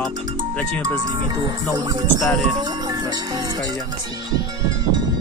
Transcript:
Lecimy bez limitu, no limit 4. Także jedziemy z tym.